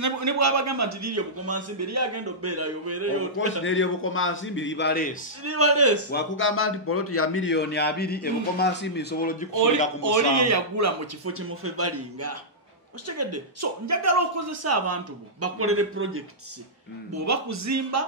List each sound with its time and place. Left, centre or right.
0.0 s a man's voice: right
3.6 s a man's voice: left
5.4 s a man's voice: right
6.1 s a man's voice: left
9.5 s a man's voice: right
17.3 s a man's voice: right